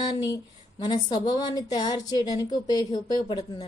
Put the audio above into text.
మన స్వభావాన్ని తయారు చేయడానికి ఉపయోగపడుతుంది.